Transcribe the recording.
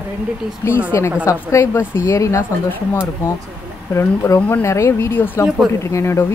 Please எனக்கு subscribers ஏறினா சந்தோஷமாக இருக்கும். ரொம்ப ரொம்ப நிறைய வீடியோஸ்லாம் போட்டுட்ருக்கேன். என்னோடய.